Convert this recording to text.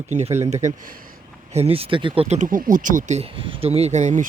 কিনে ফেললেন। দেখেন হ্যাঁ, নিচ থেকে কতটুকু উঁচুতে জমি এখানে।